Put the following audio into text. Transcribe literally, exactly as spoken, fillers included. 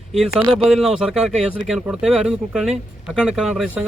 ಈ ಸಂದರ್ಭದಲ್ಲಿ ನಾವು ಸರ್ಕಾರಕ್ಕೆ ಎಚ್ಚರಿಕೆಯನ್ನು ಕೊಡ್ತೇವೆ. ಅರವಿಂದ್ ಕುಲಕರ್ಣಿ, ಅಖಂಡ ಕರ್ನಾಟಕ ರೈತ ಸಂಘ.